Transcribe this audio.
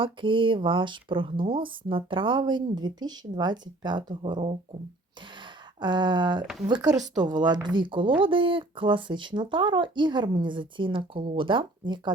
Раки, ваш прогноз на травень 2025 року. Використовувала дві колоди: класична таро і гармонізаційна колода, яка